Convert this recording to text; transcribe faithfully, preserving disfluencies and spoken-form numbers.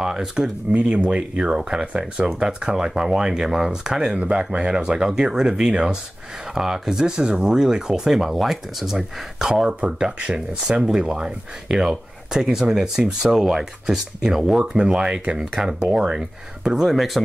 Uh, it's good medium weight Euro kind of thing. So that's kind of like my wine game. I was kind of in the back of my head, I was like, I'll get rid of Vinhos because uh, this is a really cool theme. I like this. It's like car production, assembly line, you know, taking something that seems so like just, you know, workman-like and kind of boring, but it really makes something.